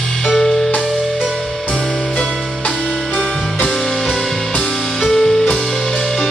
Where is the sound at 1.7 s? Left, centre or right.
Left.